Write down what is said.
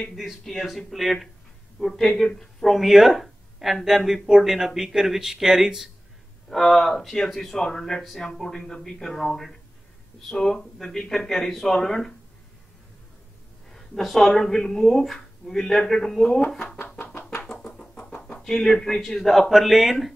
This TLC plate, we take it from here and then we put in a beaker which carries TLC solvent. Let's say I'm putting the beaker around it. So the beaker carries solvent. The solvent will move. We will let it move till it reaches the upper lane.